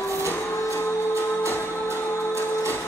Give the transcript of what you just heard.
(no speech)